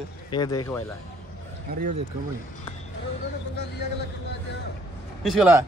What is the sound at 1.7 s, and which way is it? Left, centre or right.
Speech, right.